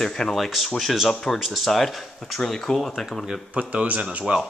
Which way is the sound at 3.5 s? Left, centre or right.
Right.